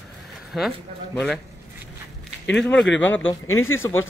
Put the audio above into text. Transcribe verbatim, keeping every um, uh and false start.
Hah? Boleh. Ini semua gede banget loh. Ini sih supposed.